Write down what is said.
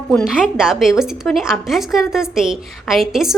पुन्हा एकदा व्यवस्थितपणे अभ्यास करत असते आणि ते.